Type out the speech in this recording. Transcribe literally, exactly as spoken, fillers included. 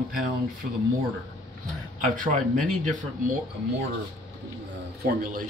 Compound for the mortar. Right. I've tried many different mor- mortar uh, formulations.